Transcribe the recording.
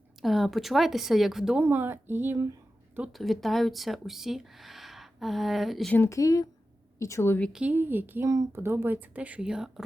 Почувайтеся як вдома, і тут вітаються усі жінки і чоловіки, яким подобається те, що я